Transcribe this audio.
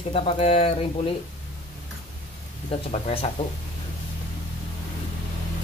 Kita pakai ring puli. Kita coba pakai satu.